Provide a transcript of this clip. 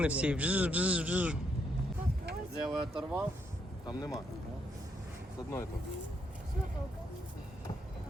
Всі вжж, вжж, вжж. Левую оторвал. Там нема. З одної тут.